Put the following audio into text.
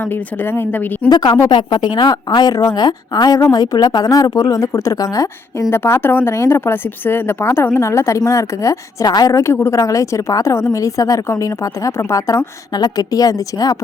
அப்படின்னு சொல்லி தாங்க இந்த வீடியோ. இந்த காம்போ பேக் பார்த்தீங்கன்னா 1000 ரூபாங்க. 1000 ரூபா மதிப்புள்ள 16 பொருள் வந்து கொடுத்துருக்காங்க. இந்த பாத்திரம், இந்த நேந்திரப்பழ சிப்ஸு, இந்த பாத்திரம் வந்து நல்லா தடிமனாக இருக்குங்க. சரி 1000 ரூபாய்க்கு கொடுக்குறாங்களே, சரி பாத்திரம் வந்து மெலிசாக தான் இருக்கும் அப்படின்னு பார்த்தேங்க. அப்புறம் பாத்திரம் நல்லா கெட்டியாக இருந்துச்சுங்க. அப்புறம்.